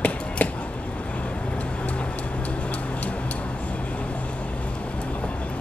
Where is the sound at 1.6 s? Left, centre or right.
Left.